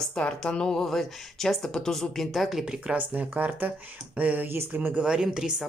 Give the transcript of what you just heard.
Старта нового. Часто по тузу Пентакли прекрасная карта. Если мы говорим три